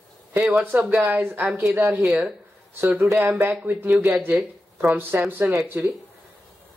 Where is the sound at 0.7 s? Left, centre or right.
Right.